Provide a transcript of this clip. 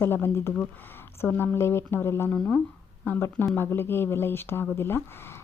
ಎಲ್ಲ ಬಂದಿದ್ದವು. ಸೊ ನಮ್ಮ ಲೇಔಟ್ನವರೆಲ್ಲನೂ. ಬಟ್ ನನ್ನ ಮಗಳಿಗೆ ಇವೆಲ್ಲ ಇಷ್ಟ ಆಗೋದಿಲ್ಲ.